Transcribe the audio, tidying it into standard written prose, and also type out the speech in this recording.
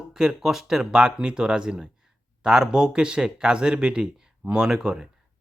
দুঃখের কষ্টের বাঘ নিতে রাজি নয়। তার বউকে সে কাজের বেটি মনে করে।